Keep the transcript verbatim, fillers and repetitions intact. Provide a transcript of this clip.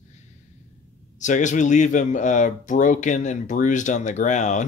So I guess we leave him uh, broken and bruised on the ground.